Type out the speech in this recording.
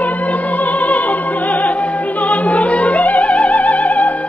Forte, l'angoscia.